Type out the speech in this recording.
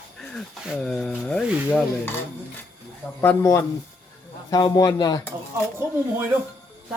เอ้ย ยอดเลย ปันมอน ชาวมอญนะ เอาโคมุมหอยดู